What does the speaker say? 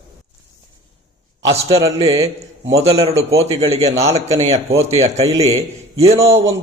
ಅಷ್ಟರಲ್ಲಿ ಮೊದಲೆರಡು ಕೋತಿಗಳಿಗೆ ನಾಲ್ಕನೆಯ ಕೋತಿಯ ಕೈಲಿ ಏನೋ ಒಂದು.